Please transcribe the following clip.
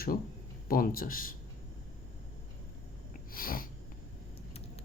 50।